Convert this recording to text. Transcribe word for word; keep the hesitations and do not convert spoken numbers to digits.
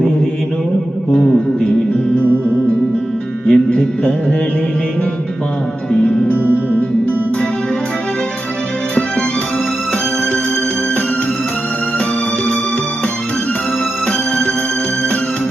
കുളിരിനോ കൂട്ടിനോ എന്റെ കരളിലെ പാട്ടിനോ.